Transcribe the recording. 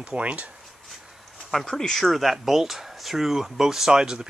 Point. I'm pretty sure that bolt through both sides of the